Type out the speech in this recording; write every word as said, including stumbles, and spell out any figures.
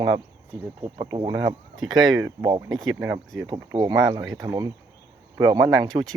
ครับที่จะทุบประตูนะครับ ที่เคยบอกไว้ในคลิปนะครับที่จะทุบประตูออกมาเราเฮ็ดถนน เพื่อออกมานั่งชิวๆ